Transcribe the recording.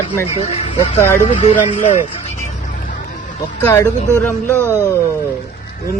Apartment ఒక్క అడుగు దూరంలో.